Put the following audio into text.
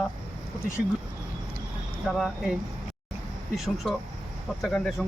অতি শীঘ্র যারা এই নৃশংস হত্যাকাণ্ডের সঙ্গে।